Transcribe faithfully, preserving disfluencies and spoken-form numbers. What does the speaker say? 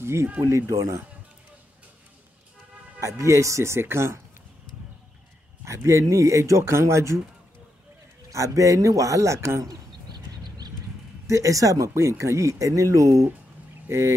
Yìí ó lè dọ̀ràn, àbí ẹ ṣẹ̀ṣẹ̀ kan, àbí ẹ ní ẹjọ́ kan wájú, àbí ẹ ní wàhálà kan tí ẹ sáà mọ̀ pé nǹkan yìí ẹ nílò.